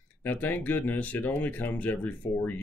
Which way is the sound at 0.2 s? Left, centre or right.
Left.